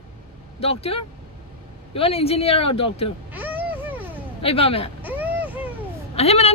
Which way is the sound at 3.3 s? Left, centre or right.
Centre.